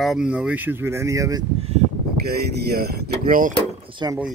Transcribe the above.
Problem, no issues with any of it. Okay, the grill assembly.